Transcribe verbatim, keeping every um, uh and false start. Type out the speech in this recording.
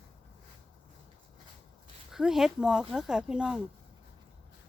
คือเห็ดหมอกเนาะค่ะพี่น้อง